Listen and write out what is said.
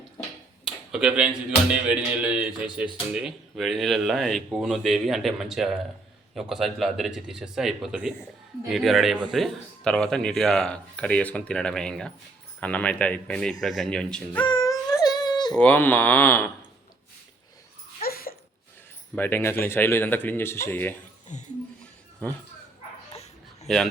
Okay friends, ఇదిగోండి వేడి నీళ్ళు చేసేస్తుంది. వేడి నీళ్ళల్లో ఈ పువ్వును దేవి అంటే మంచిగా ఒక్కసారి ఇట్లా అదిరించి తీసేస్తే అయిపోతుంది, నీట్గా రెడీ అయిపోతుంది. తర్వాత నీట్గా కర్రీ చేసుకొని తినడమే. ఇంకా అన్నం అయితే అయిపోయింది, ఇప్పుడే గంజి ఉంచింది. ఓ అమ్మా, బయట ఇంకా క్లీన్ శైలు ఇదంతా క్లీన్ చేసేసేయి. ఇదంతా.